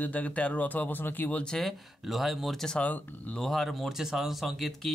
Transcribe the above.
13 অথবা প্রশ্ন কি বলছে, লোহার মরচে সাধারণ সংকেত কি?